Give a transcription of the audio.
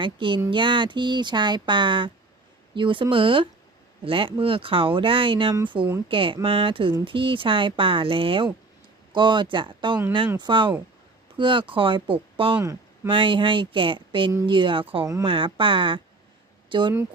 กินหญ้าที่ชายป่า อยู่เสมอ และเมื่อเขาได้นำฝูงแกะมาถึงที่ชายป่าแล้ว ก็จะต้องนั่งเฝ้า เพื่อคอยปกป้องไม่ให้แกะเป็นเหยื่อของหมาป่า จน